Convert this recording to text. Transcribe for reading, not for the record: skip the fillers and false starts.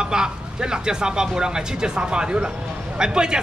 百，这六只300无人爱，七只300对啦，来八只。